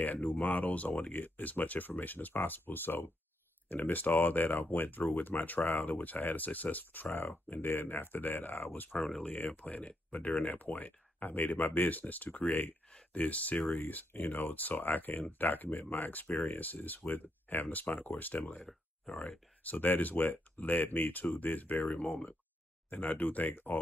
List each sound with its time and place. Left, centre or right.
0.0 s speech: left
8.9 s speech: centre
9.2 s speech: left